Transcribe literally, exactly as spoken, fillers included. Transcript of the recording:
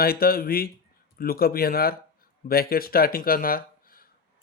इथं V lookup घेणार, bracket starting करणार.